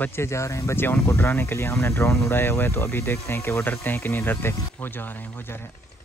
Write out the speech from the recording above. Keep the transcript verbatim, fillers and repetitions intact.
बच्चे जा रहे हैं, बच्चे उनको डराने के लिए हमने ड्रोन उड़ाया हुआ है, तो अभी देखते हैं कि वो डरते हैं कि नहीं डरते। वो जा रहे हैं, वो जा रहे हैं।